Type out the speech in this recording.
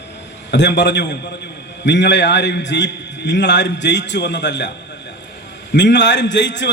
അദ്ദേഹം പറഞ്ഞു, നിങ്ങളാരും ജയിച്ചു വന്നതല്ല, നിങ്ങളാരും ജയിച്ചു.